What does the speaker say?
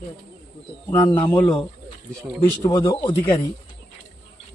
ওনার নাম হলো বিষ্ণুপদ অধিকারী।